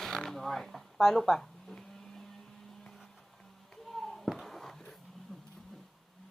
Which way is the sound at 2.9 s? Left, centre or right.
Centre.